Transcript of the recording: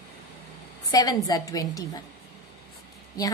7 za 21. यहाँ।